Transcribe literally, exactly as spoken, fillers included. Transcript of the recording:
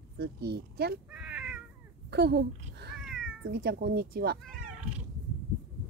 月ちゃん。こう。月ちゃん、こんにちは。